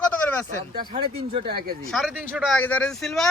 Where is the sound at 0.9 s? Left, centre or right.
Right.